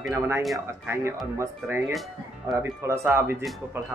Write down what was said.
पीना बनाएंगे और खाएंगे और मस्त रहेंगे। और अभी थोड़ा सा अभिजीत को पढ़ा।